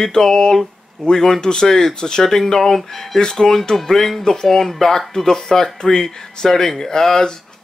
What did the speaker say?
All. We're going to say it's a shutting down. It's going to bring the phone back to the factory setting as.